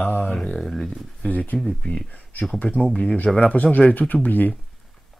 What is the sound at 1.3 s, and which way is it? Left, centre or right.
Speech, left.